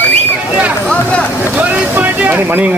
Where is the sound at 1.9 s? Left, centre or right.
Right.